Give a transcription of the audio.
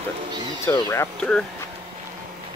Utahraptor.